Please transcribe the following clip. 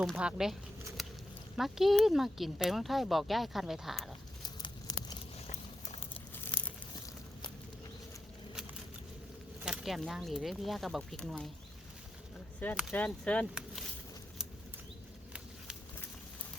มผักเด้ มากิน มากิน ไปเมืองไทยบอกยายคั้นไว้ถ่าแล้ว กับแกล้มอย่างดีเลย พี่ยาก็บอกพริกหน่วย เชิญ เชิญ เชิญ